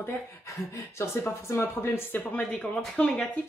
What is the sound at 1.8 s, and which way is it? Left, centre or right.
Speech, left.